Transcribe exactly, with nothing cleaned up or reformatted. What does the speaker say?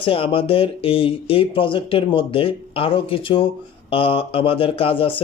আমাদের এই এই প্রজেক্টের মধ্যে আরও কিছু আমাদের কাজ আছে।